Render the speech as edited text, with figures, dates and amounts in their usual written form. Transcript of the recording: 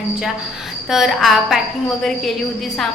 तर पॅकिंग वगैरे केली होती.